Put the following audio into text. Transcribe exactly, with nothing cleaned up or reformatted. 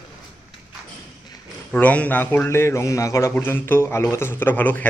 রং না করলে, রং না করা পর্যন্ত আলো বাতাস অতটা ভালো।